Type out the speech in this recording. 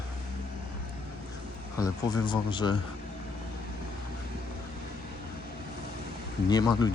Ale powiem wam, że nie ma ludzi.